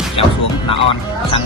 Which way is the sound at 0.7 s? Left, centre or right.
Centre.